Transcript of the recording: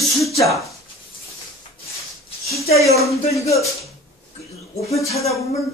숫자 여러분들 이거 오편 찾아보면.